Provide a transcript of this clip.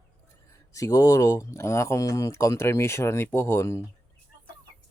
Siguro ang akong countermeasure ni pohon.